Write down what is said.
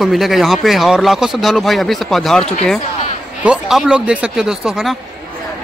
मिलेगा यहाँ पे और लाखों श्रद्धालु भाई अभी से पधार चुके हैं। तो आप लोग देख सकते हो दोस्तों, है ना।